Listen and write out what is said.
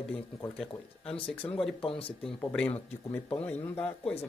Bem com qualquer coisa. A não ser que você não goste de pão, você tem problema de comer pão, aí não dá coisa.